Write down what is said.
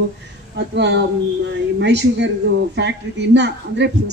ಅಥವಾ ಈ ಮೈ ಶುಗರ್ದು ಫ್ಯಾಕ್ಟ್ರಿದು ಇನ್ನ ಅಂದರೆ.